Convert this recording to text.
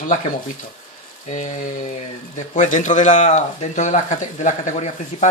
Son las que hemos visto. Después, dentro de las categorías principales,